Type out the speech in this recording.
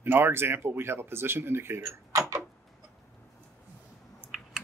In our example, we have a position indicator.